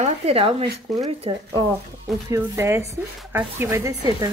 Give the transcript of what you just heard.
A lateral mais curta, ó, o fio desce, aqui vai descer, tá